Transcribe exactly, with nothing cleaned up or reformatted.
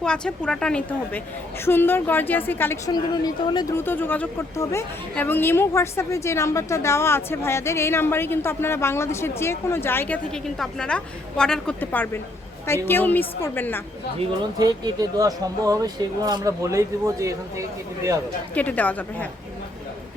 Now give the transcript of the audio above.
আছে, পুরাটা নিতে হবে। সুন্দর গর্জিয়াস এই কালেকশনগুলো নিতে হলে দ্রুত যোগাযোগ করতে হবে এবং ইমো হোয়াটসঅ্যাপে যে নাম্বারটা দেওয়া আছে ভাইয়াদের, এই নাম্বারে কিন্তু আপনারা বাংলাদেশের যে কোনো জায়গা থেকে কিন্তু আপনারা অর্ডার করতে পারবেন। তাই কেউ মিস করবেন না। যেগুলো থেকে কেটে দেওয়া সম্ভব হবে সেগুলো আমরা বলেই দেবো যে এখান থেকে কেটে দেওয়া যাবে। কেটে দেওয়া যাবে, হ্যাঁ।